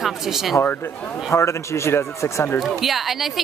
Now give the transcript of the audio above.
Competition. Harder than she usually does at 600. Yeah, and I think.